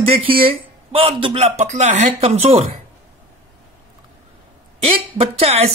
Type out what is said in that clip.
देखिए, बहुत दुबला पतला है, कमजोर है। एक बच्चा ऐसा।